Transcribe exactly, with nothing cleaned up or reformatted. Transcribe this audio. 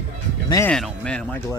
Man, oh man, am I glad.